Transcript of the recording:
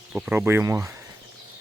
Попробуємо.